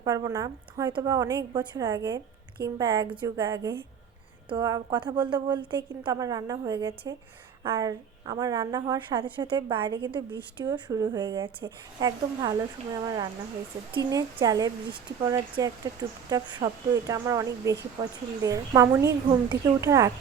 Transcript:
পারবো না, হয়তো বা অনেক বছর আগে কিংবা এক যুগ আগে। তো কথা বলতে বলতে কিন্তু আমার রান্না হয়ে গেছে। আর আমার রান্না হওয়ার সাথে সাথে বাইরে কিন্তু বৃষ্টিও শুরু হয়ে গেছে। একদম ভালো সময় আমার রান্না হয়েছে। টিনের চালে বৃষ্টি পড়ার যে একটা টুপটাপ শব্দ, এটা আমার অনেক বেশি পছন্দের। মামুনি ঘুম থেকে ওঠার আগ।